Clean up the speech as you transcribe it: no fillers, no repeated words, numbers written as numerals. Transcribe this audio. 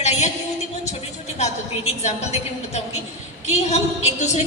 लड़ाइयाँ क्यों होती? बहुत छोटी छोटी बात होती है। कि एग्जाम्पल देके मैं बताऊंगी कि हम एक दूसरे।